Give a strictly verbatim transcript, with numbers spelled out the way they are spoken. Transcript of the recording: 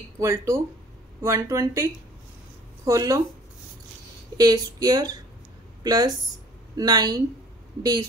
Equal to one twenty. खोलो, a square plus nine d.